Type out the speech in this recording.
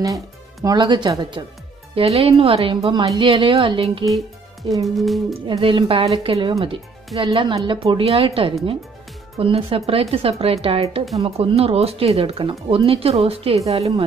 പിന്നെ മുളക് ചതച്ചത്. ഇലയെന്ന് പറയുമ്പോൾ മല്ലിയിലയോ അല്ലെങ്കിൽ ഏതെങ്കിലും പാലക്കലയോ മതി. ഇതെല്ലാം നല്ല പൊടിയായിട്ട് അരിഞ്ഞ് ഒന്ന് സെപ്പറേറ്റ് സെപ്പറേറ്റ് ആയിട്ട് നമുക്കൊന്ന് റോസ്റ്റ് ചെയ്തെടുക്കണം. ഒന്നിച്ച് റോസ്റ്റ് ചെയ്താലും മതി.